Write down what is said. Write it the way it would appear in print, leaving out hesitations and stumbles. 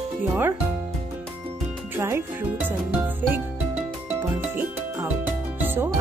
your dry fruits and fig burfi out. So